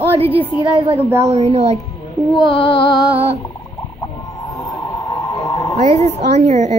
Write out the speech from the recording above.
Oh, did you see that? He's like a ballerina, like, whoa. Why is this on here?